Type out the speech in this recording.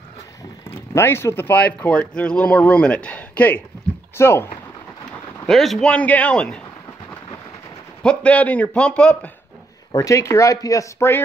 Nice with the 5 quart, there's a little more room in it. Okay, so there's 1 gallon. Put that in your pump up or take your IPS sprayer.